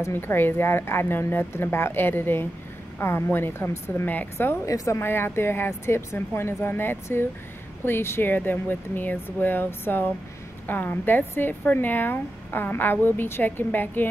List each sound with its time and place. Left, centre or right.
0.1 s speech: left
4.6 s speech: left